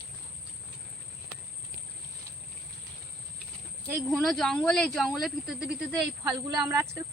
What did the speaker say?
এই ঘন জঙ্গলে, এই জঙ্গলের ভিতর দিয়ে ভিতর দিয়ে এই ফলগুলো আমরা আজকে।